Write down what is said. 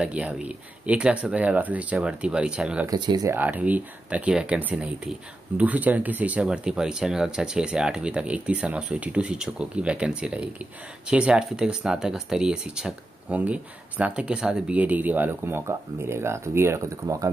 गया अभी 1,70,000 शिक्षक भर्ती परीक्षा में कक्षा 6 से 8वीं तक की वैकेंसी नहीं थी। दूसरे चरण की शिक्षक भर्ती परीक्षा में कक्षा 6 से 8वीं तक 31,982 शिक्षकों की वैकेंसी रहेगी। 6 से 8वीं तक स्नातक स्तरीय शिक्षक होंगे। स्नातक के साथ बीए डिग्री वालों को मौका मिलेगा, तो बीए वालों को मौका।